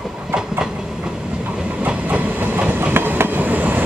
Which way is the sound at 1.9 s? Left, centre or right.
Right.